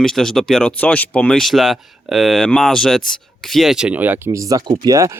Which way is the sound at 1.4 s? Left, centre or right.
Centre.